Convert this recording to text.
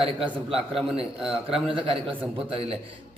कार्यकाळ संपला, 11 महिने, 11 महिन्याचा कार्यकाळ संपत आलेला आहे.